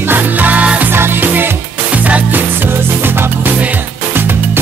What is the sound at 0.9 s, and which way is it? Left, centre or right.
Music, right.